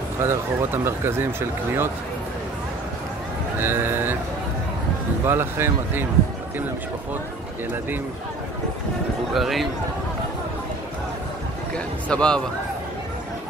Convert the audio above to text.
אחד הרחובות המרכזיים של קניות. אם בא לכם, מתאים למשפחות, ילדים, מבוגרים. כן, סבבה.